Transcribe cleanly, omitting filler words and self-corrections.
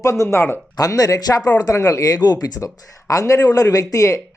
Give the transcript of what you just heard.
നിന്നാണ് അന്ന് രക്ഷാപ്രവർത്തനങ്ങൾ ഏകോപിപ്പിച്ചത്. അങ്ങനെയുള്ളൊരു വ്യക്തിയെ